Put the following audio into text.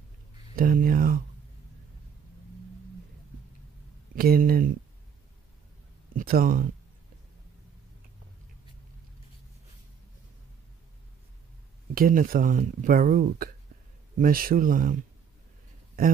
Daniel, Ginnethon, Baruch, Meshullam.